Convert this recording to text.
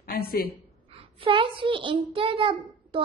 And say. First we enter the